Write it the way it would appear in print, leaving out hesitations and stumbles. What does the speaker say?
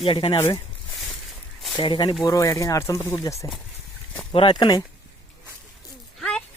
या ठिकाणी आलो आहे. त्या ठिकाणी बोरं, या ठिकाणी अडचण पण खूप जास्त आहे. बोरं आहेत का नाही? हाय.